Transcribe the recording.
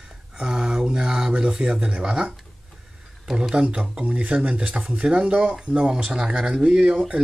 a una velocidad elevada. Por lo tanto, como inicialmente está funcionando, no vamos a alargar el vídeo.